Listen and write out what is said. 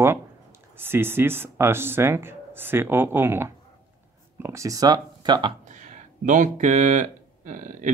C6H5COO-. Donc c'est ça Ka. Donc.